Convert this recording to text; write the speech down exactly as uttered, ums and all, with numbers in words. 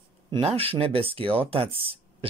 Naš nebeski Otac.